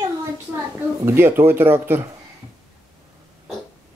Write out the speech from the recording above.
Где твой трактор?